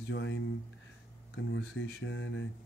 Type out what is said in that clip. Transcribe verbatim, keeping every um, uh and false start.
Join conversation and.